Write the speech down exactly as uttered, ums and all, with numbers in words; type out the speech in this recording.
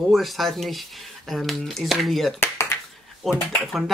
ist halt nicht, ähm, isoliert. Und von